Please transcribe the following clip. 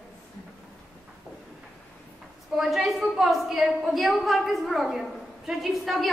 Społeczeństwo polskie podjęło walkę z wrogiem, przeciwstawiając.